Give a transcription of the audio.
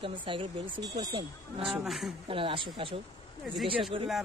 আমার cycle bell চুরি করছেন? আসুক, না, আসুক আসুক, জিজ্ঞাসা করি।